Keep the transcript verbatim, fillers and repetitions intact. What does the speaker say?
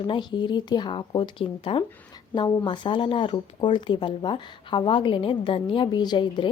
ಈ ರೀತಿ ಹಾಕೋದ್ಕಿಂತ ನಾವು ಮಸಾಲಾನ ರುಬ್ಕೊಳ್ತೀವಲ್ವ, ಆವಾಗಲೇ ಧನಿಯಾ ಬೀಜ ಇದ್ದರೆ.